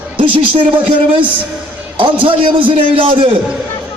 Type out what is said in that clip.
Dışişleri Bakanımız, Antalya'mızın evladı.